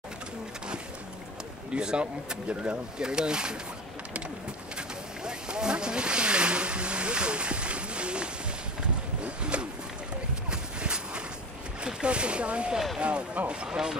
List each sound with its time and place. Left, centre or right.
1.7 s speech: right
3.0 s speech: centre
5.2 s vehicle: right
9.2 s a sound: right
10.5 s clip-clop: right
11.8 s speech: right